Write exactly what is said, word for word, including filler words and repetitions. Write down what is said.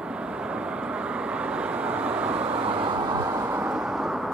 (no speech)